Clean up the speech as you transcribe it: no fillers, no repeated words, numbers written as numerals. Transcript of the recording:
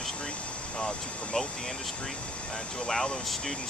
To promote the industry and to allow those students.